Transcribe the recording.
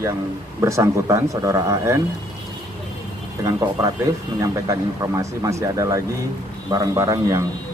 Yang bersangkutan, Saudara AN, dengan kooperatif menyampaikan informasi masih ada lagi barang-barang yang